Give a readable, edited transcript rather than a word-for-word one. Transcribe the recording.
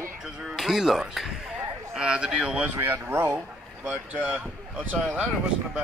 Khiluk. The deal was we had to row, but outside of that, it wasn't a bad.